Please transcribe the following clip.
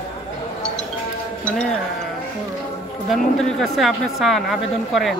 মানে প্রধানমন্ত্রীর কাছে আপনি চান, আবেদন করেন।